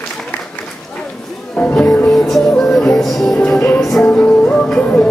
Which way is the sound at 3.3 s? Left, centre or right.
Centre.